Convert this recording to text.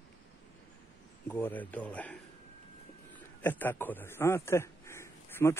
Gore, dole. E tako da znate. Smrč.